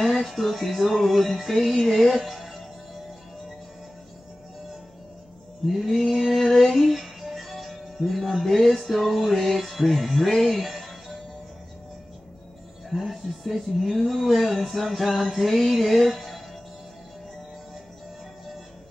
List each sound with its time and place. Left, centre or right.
0.0 s a sound: centre
2.0 s speech: centre
5.7 s female singing: centre
7.2 s music: centre
7.4 s music: centre
12.9 s a sound: centre